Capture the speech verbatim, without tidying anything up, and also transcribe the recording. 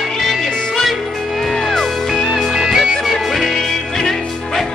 In your sleep. So when he finished.